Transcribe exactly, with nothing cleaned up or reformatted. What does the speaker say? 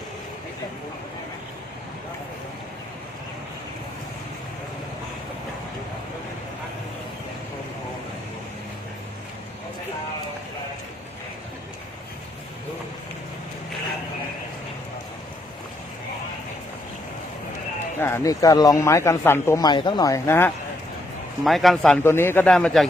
อ่านี่ก็ลองไม้กันสั่นตัวใหม่สักหน่อยนะฮะ ไม้กันสั่นตัวนี้ก็ได้มาจาก